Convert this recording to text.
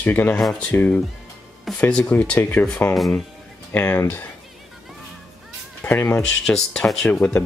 You're gonna have to physically take your phone and pretty much just touch it with the